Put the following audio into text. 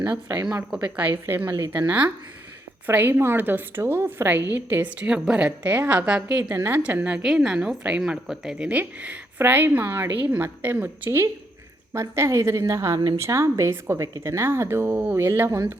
ಚೆನ್ನಾಗಿ ಫ್ರೈ ಮಾಡ್ಕೋಬೇಕು ಹೈ ಫ್ಲೇಮಲ್ಲಿ. ಇದನ್ನು ಫ್ರೈ ಮಾಡಿದಷ್ಟು ಫ್ರೈ ಟೇಸ್ಟಿಯಾಗಿ ಬರುತ್ತೆ. ಹಾಗಾಗಿ ಇದನ್ನು ಚೆನ್ನಾಗಿ ನಾನು ಫ್ರೈ ಮಾಡ್ಕೋತಾ ಇದ್ದೀನಿ. ಫ್ರೈ ಮಾಡಿ ಮತ್ತೆ ಮುಚ್ಚಿ ಮತ್ತೆ 5ರಿಂದ 6 ನಿಮಿಷ ಬೇಯಿಸ್ಕೋಬೇಕು ಇದನ್ನು. ಅದು ಎಲ್ಲ ಹೊಂದ್ಕೊಂಡು.